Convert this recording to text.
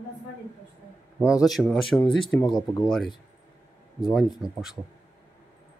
Она звонить пошла. Ну а зачем? А что, она здесь не могла поговорить? Звонить она пошла.